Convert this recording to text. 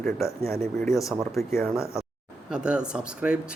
വേണ്ടിയിട്ട് ഞാൻ ഈ വീഡിയോ സമർപ്പിക്കുകയാണ്. അത് സബ്സ്ക്രൈബ്.